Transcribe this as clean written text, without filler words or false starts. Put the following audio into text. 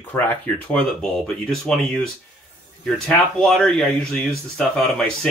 Crack your toilet bowl, but you just want to use your tap water. I usually use the stuff out of my sink.